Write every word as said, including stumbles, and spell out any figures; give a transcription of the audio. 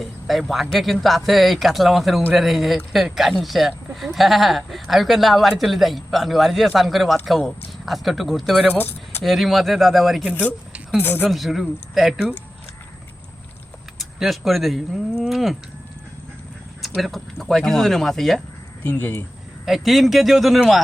তাই ভাগ্যে কিন্তু আছে এই কাতলা মাছের উমরের এই যে কানসা। হ্যাঁ, আমি কই না বাড়ি চলে যাই, আমি বাড়ি যেয়ে স্নান করে ভাত খাবো, আজকে একটু ঘুরতে বেরোবো। এরই মাঝে দাদা বাড়ি কিন্তু বোধন শুরু, তাই একটু টেস্ট করে দেখি। উম, এটা ক- কয় কেজি ওজনের মাছ? ইয়া তিন কেজি। এই তিন কেজি ওজনের মাছ।